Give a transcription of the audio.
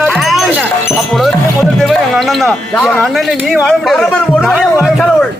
அப்ப உலகத்திலே முதல் தெய்வம் எங்க அண்ணன் தான். எங்க அண்ணனை நீ வாழ முடியாது, நானும் வாழ கடவுள்.